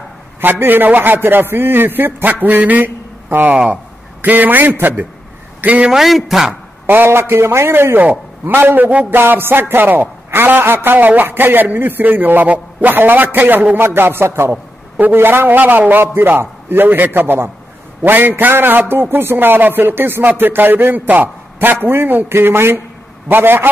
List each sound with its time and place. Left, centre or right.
0.4 s a man's voice: right
2.4 s a sound: right
4.2 s a man's voice: right
5.9 s a man's voice: centre
6.9 s a man's voice: right
15.0 s a man's voice: right